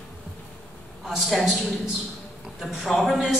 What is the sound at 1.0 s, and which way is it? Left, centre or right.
Speech, centre.